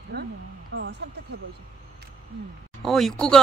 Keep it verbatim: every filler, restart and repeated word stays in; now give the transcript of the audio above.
어, 산뜻해 보이지. 음. 어, 입구가.